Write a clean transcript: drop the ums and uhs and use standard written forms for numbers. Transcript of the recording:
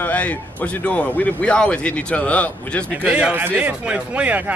Hey, what you doing? We always hitting each other up. Just because y'all see us on camera. 2020, I